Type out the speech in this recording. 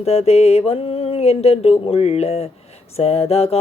தேவன் என்றென்றும் உள்ள சதா.